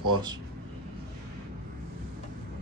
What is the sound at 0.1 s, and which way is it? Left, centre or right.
Speech, centre.